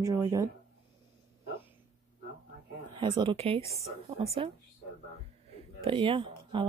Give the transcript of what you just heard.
Really good. Has a little case also. But yeah, I